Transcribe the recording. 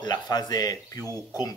La fase più